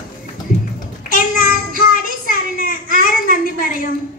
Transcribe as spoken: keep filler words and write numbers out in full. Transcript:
എന്നാൽ ഹാഡി സാറിന് ആര് നന്ദി പറയും?